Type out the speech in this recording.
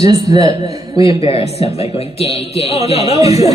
Just that we embarrassed him by going gay, gay, gay. Oh, no, that wasn't.